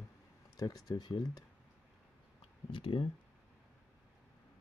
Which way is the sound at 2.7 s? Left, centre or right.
Left.